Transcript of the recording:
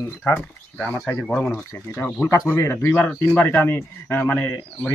থাক, এটা আমার সাইজের বড় মনে হচ্ছে। এটা ভুল কাজ করবে, এটা দুইবার তিনবার এটা আমি মানে।